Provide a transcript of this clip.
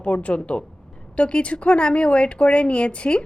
পর্যন্ত। তো কিছুক্ষণ আমি ওয়েট করে নিয়েছি।